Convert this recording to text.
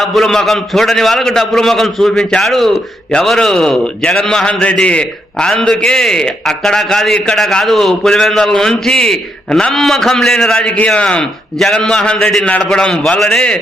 డబ్బుల ముఖం చూడని వాళ్ళకు డబ్బుల ముఖం చూపించాడు ఎవరు? జగన్మోహన్ రెడ్డి. అందుకే అక్కడ కాదు ఇక్కడ కాదు, పులివెందుల నుంచి నమ్మకం లేని రాజకీయం జగన్మోహన్ రెడ్డి నడపడం వల్లనే.